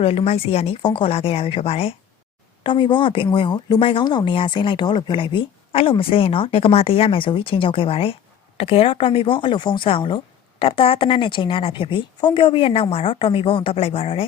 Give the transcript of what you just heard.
တဲ့လူမိုက်စီကနေဖုန်းခေါ်လာခဲ့တာပဲဖြစ်ပါတယ်။တော်မီဘုံကပင်ကွင်းကိုလူမိုက်ကောင်းဆောင်နေရာဆင်းလိုက်တော့လို့ပြောလိုက်ပြီးအဲ့လိုမဆင်းရင်တော့နေကမာတေရမယ်ဆိုပြီးချင်းချောက်ခဲ့ပါတယ်။တကယ်တော့တော်မီဘုံအဲ့လိုဖုန်းဆက်အောင်လို့တပ်သားတနက်နဲ့ချိန်ထားတာဖြစ်ပြီးဖုန်းပြောပြီးတဲ့နောက်မှာတော့တော်မီဘုံကိုတပ်ပလိုက်ပါတော့တယ်။